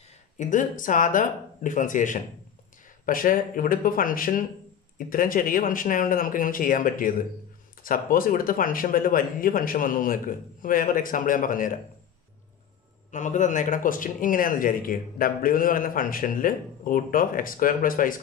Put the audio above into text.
ഇത് സാധാ ഡിഫറൻസിയേഷൻ. പക്ഷേ ഇവിടെ ഇപ്പോൾ ഫംഗ്ഷൻ ഇത്രയും ചെറിയ ഫംഗ്ഷൻ ആയതുകൊണ്ട് നമുക്കിങ്ങനെ ചെയ്യാൻ പറ്റിയത്. സപ്പോസ് ഇവിടുത്തെ ഫംഗ്ഷൻ വല്ല വലിയ ഫംഗ്ഷൻ വന്നു നോക്ക്. വേറൊരു എക്സാമ്പിൾ ഞാൻ പറഞ്ഞുതരാം. നമുക്ക് തന്നേക്കണ ക്വസ്റ്റ്യൻ ഇങ്ങനെയാണെന്ന് വിചാരിക്കുക. ഡബ്ല്യു എന്ന് പറയുന്ന ഫംഗ്ഷനിൽ root of x square plus y.